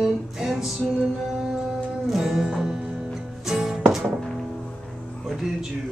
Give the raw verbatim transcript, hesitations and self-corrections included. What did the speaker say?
End soon enough? Or did you?